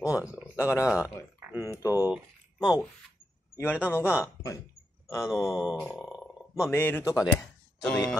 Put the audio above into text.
そうなんですよ。だから、まあ、言われたのが、まあ、メールとかで、ちょっと、